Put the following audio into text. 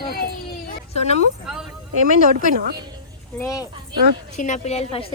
సోనమ్ము, ఏమైంది, ఓడిపోయినావా? లే, చిన్న పిల్లలు ఫస్ట్.